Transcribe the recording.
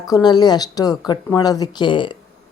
ಚಾಕುನಲ್ಲಿ ಅಷ್ಟು ಕಟ್ ಮಾಡೋದಕ್ಕೆ.